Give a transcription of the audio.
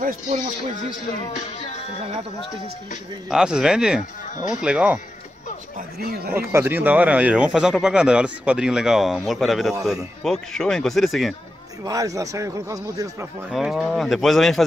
Vai expor umas coisinhas que artesanato, algumas coisinhas que a gente vende. Ah, vocês vendem? Oh, que legal. Os quadrinhos aí. Oh, que quadrinho da hora. Aí, já vamos fazer uma propaganda. Olha esse quadrinho legal, ó. Amor para a vida toda. Pô, que show, hein? Gostei desse aqui. Tem vários lá, só eu colocar os modelos pra fora. Oh, depois eu venho fazer.